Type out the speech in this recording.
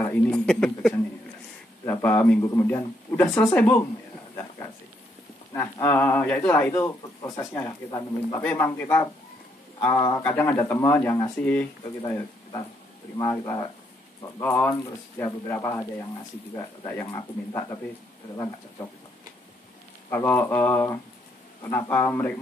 Ini backsound ini. Berapa minggu kemudian udah selesai, Bung, ya udah kasih. Nah, ya itulah itu prosesnya ya kita nemuin. Tapi emang kita kadang ada teman yang ngasih, itu kita terima, kita tonton, terus ya beberapa ada yang ngasih juga, ada yang aku minta tapi ternyata nggak cocok gitu. Kalau kenapa mereka